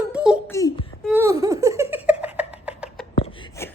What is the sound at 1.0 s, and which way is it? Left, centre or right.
Giggle, centre.